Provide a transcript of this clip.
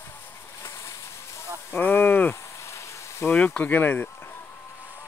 うん。もうよくかけないで。